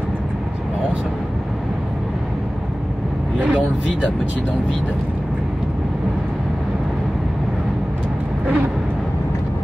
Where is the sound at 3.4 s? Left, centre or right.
Centre.